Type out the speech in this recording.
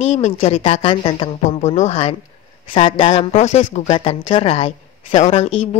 Ini menceritakan tentang pembunuhan saat dalam proses gugatan cerai, seorang ibu.